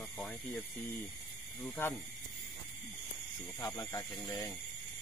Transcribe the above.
ก็ขอให้พี่ FC ทุกท่าน สุขภาพร่างกายแข็งแรง